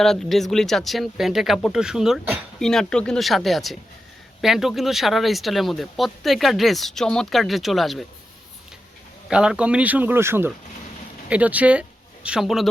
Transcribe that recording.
যারা ড্রেসগুলি চাচ্ছেন, প্যান্টের কাপড়টাও সুন্দর, ইনারটাও কিন্তু সাথে আছে, প্যান্টও কিন্তু সারারা স্টাইলের মধ্যে। প্রত্যেকটা ড্রেস চমৎকার ড্রেস চলে আসবে, কালার কম্বিনেশনগুলো সুন্দর। এটা হচ্ছে সম্পূর্ণ।